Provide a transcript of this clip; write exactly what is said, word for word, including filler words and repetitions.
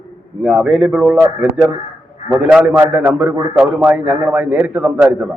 Available ഉള്ള dredger മുതലാളിമാരുടെ number കൊടുത്ത് അവരുമായി ഞങ്ങളുമായി നേരിട്ട് സംസാരിച്ചതാണ്.